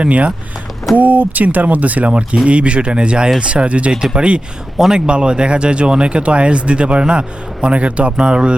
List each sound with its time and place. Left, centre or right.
0.0 s speech: right
0.9 s speech: right; by 3.4 s centre
3.4 s speech: right
3.9 s speech: centre